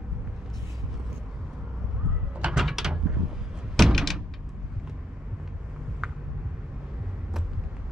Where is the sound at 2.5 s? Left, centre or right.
Centre.